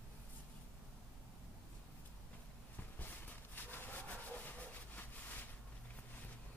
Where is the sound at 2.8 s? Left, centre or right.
Left.